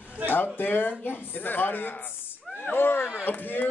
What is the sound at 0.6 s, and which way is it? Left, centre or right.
Speech, left.